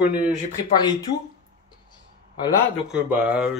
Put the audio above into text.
J'ai préparé tout. Voilà, donc